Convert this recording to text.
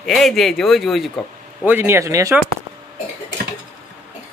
এই যে, এই যে, ওই যে, ওই যে কক, ওই যে, নিয়ে আসো, নিয়ে আসো।